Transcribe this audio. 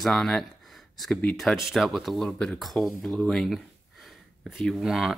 On it. This could be touched up with a little bit of cold bluing if you want.